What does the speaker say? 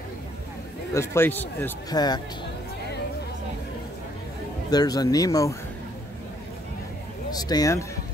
This place is packed. There's a Nemo stand.